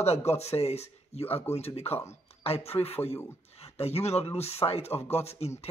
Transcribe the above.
That God says you are going to become. I pray for you that you will not lose sight of God's intent.